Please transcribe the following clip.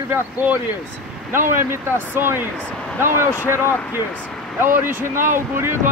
A cores, não é imitações, não é o xerox, é o original guri do